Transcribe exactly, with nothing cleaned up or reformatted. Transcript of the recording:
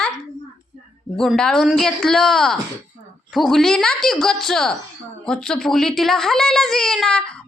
गुंडाळून घेतलं. फुगली ना ती गच्च गच्च फुगली, तिला हलायलाच येईना.